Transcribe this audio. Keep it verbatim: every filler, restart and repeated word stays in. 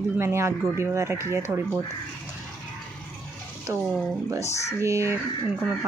भी मैंने आज गोडी वगैरह की है थोड़ी बहुत। तो बस ये इनको मैं।